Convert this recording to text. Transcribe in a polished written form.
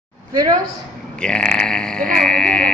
Feroz.